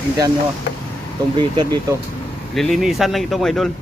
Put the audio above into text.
Tingnan nyo itong breather dito. Lilinisan lang ito mga idol.